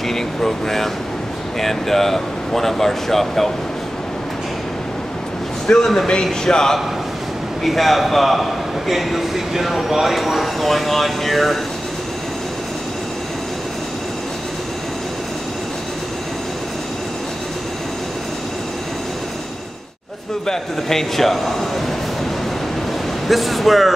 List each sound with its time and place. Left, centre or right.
0.1 s speech: centre
5.7 s speech: centre
7.6 s speech: centre
20.4 s speech: centre
23.2 s speech: centre